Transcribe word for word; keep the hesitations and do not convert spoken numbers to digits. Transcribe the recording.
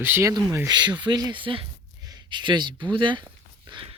Я думаю, що вилізе, щось буде.